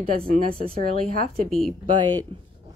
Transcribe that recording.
It doesn't necessarily have to be, but